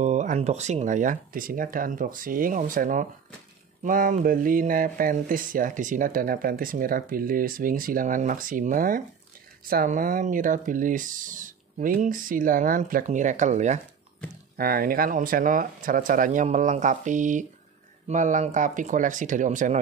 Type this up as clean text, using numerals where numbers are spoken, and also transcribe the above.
Unboxing lah ya. Di sini ada unboxing. Om Seno membeli Nepenthes ya. Di sini ada Nepenthes Mirabilis Wing Silangan Maxima sama Mirabilis Wing Silangan Black Miracle ya. Nah, ini kan Om Seno cara-caranya melengkapi koleksi dari Om Seno.